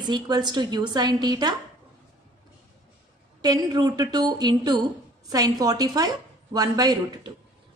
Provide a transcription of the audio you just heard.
Is equals to u sin theta, 10 root 2 into sin 45, 1 by root 2.